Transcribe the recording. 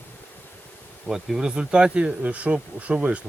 От, і в результаті що вийшло?